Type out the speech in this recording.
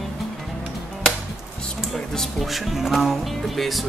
Spray this portion. Now the base